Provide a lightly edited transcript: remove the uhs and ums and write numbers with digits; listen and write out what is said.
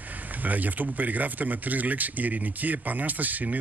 Για αυτό που περιγράφεται με τρεις λέξεις, ειρηνική επανάσταση συνείδησης.